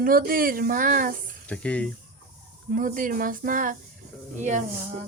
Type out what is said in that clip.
নদীর মাছ। কি? নদীর মাছ না, ইয়ার মাছ।